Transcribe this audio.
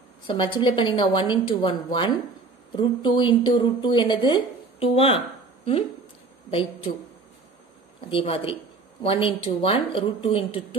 So multiply பண்ணிங்கன்னா 1 into 1 1, root 2 into root 2 என்னது? 2வா? By 2. அதே மாதிரி 1 into 1, root 2 into 2.